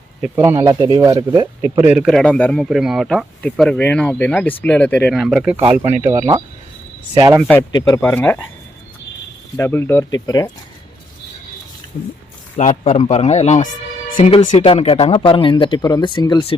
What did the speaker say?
டிப்பரும் நல்லா தெளிவாக இருக்குது. டிப்பர் இருக்கிற இடம் தருமபுரி மாவட்டம். டிப்பர் வேணும் அப்படின்னா டிஸ்பிளேல தெரியிற நம்பருக்கு கால் பண்ணிவிட்டு வரலாம். சேலம் டைப் டிப்பர் பாருங்கள். Double door tipper. Platform பாருங்கள். எல்லாம் சிங்கிள் சீட்டான்னு கேட்டாங்க. பாருங்கள், இந்த டிப்பர் வந்து சிங்கிள் சீட்.